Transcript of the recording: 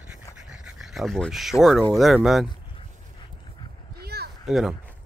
That boy's short over there, man. Look at him.